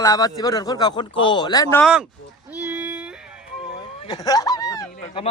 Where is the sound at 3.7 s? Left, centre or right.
Centre.